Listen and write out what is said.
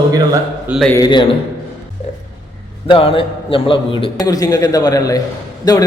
സൗകര്യമുള്ള നല്ല ഏരിയയാണ്. ഇതാണ് നമ്മളെ വീട്. ഇതിനെക്കുറിച്ച് നിങ്ങൾക്ക് എന്താ പറയാനുള്ളത്? ഇതെവിടെ?